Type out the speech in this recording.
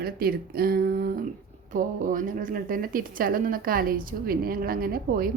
ഞങ്ങൾ ഇങ്ങോട്ട് തന്നെ തിരിച്ചാലോ എന്നൊക്കെ ആലോചിച്ചു. പിന്നെ ഞങ്ങളങ്ങനെ പോയി.